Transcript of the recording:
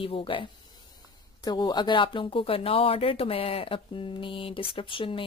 हो गए। तो अगर आप लोगों को करना हो ऑर्डर तो मैं अपनी डिस्क्रिप्शन में।